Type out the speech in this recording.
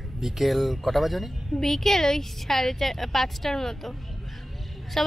বিকেল কটা বাজে? বিকেল ওই 4:30 5টার মতো। সবাই।